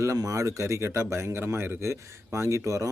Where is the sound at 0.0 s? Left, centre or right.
Right.